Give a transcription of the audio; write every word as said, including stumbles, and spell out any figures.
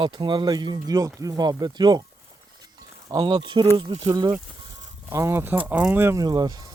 Altınlarla ilgili yok, bir muhabbet yok. Anlatıyoruz, bir türlü anlatan anlayamıyorlar.